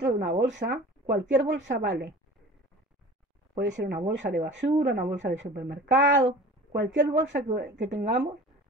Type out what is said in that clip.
De una bolsa, cualquier bolsa vale. Puede ser una bolsa de basura, una bolsa de supermercado, cualquier bolsa que tengamos.